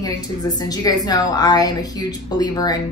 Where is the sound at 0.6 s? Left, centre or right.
Centre.